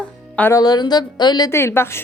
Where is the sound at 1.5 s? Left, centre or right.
Left.